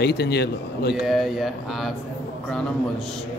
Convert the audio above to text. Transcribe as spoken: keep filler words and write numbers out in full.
Didn't you? Like, Yeah, yeah. Uh, Granham was.